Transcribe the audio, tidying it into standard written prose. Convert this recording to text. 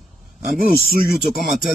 I'm going to sue you to come and tell.